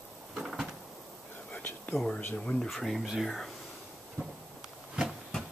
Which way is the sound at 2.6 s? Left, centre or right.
Centre.